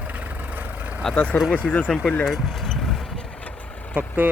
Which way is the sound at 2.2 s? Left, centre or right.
Centre.